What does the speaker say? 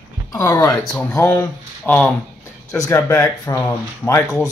All right, so I'm home. Just got back from Michael's.